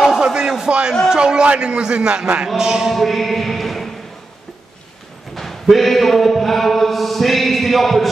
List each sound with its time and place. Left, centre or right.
0.2 s a sound: centre
1.1 s a man's voice: centre
2.5 s chant: centre
2.9 s chant: centre
5.3 s chant: centre